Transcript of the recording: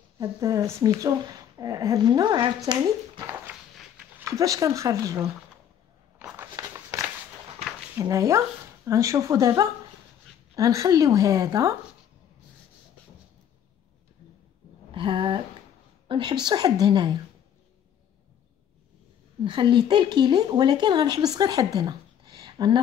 هاد سميتو هاد النوع عاوتاني كيفاش كنخرجوه. هنايا غنشوفوا دابا غنخليو هذا هاك ونحبسو حد هنايا، نخليه tel quel، ولكن غنحبس غير حد هنا.